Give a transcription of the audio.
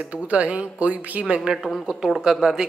दूर रहें, कोई भी मैग्नेट्रॉन को तोड़कर ना देखें।